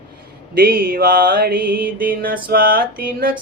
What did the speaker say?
Diwali Deen Swati.